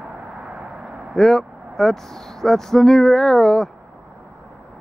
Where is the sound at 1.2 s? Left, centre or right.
Centre.